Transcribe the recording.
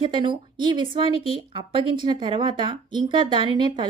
బాధ్యతను ఈ విశ్వానికి అప్పగించిన తర్వాత ఇంకా దానినే.